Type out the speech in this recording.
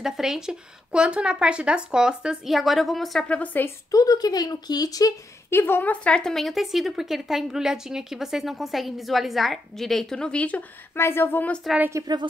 Da frente, quanto na parte das costas. E agora eu vou mostrar pra vocês tudo que vem no kit e vou mostrar também o tecido, porque ele tá embrulhadinho aqui, vocês não conseguem visualizar direito no vídeo, mas eu vou mostrar aqui pra vocês.